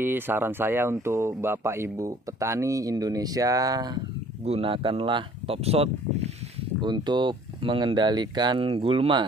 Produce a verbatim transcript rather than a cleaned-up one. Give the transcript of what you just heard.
Saran saya untuk Bapak Ibu petani Indonesia, gunakanlah Topshot untuk mengendalikan gulma.